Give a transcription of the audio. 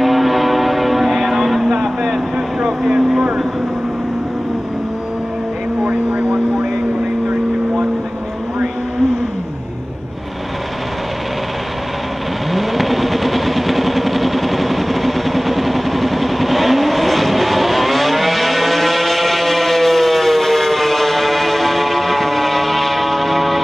And on the top end, two-stroke in first. 843, 148 to an 832, 163.